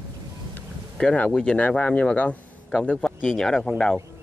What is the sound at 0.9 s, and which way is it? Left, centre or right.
Speech, centre.